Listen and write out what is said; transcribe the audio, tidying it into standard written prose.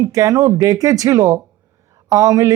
কেন ডেকেছিল আওয়ামী লীগ?